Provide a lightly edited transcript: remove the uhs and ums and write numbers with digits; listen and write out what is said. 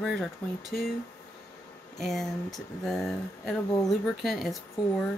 Are 22, and the edible lubricant is 4.